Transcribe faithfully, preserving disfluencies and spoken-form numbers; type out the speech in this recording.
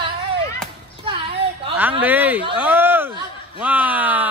Ăn đi. Ừ. Wow.